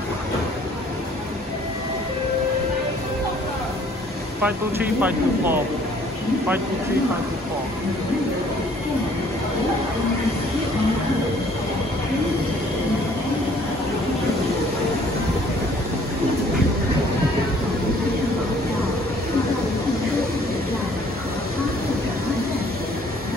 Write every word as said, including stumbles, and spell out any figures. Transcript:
Five two three, five two four, five two three, five two four.